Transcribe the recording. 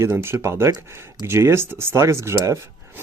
Jeden przypadek, gdzie jest stary zgrzew.